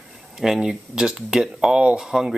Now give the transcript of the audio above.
And you just get all hungry.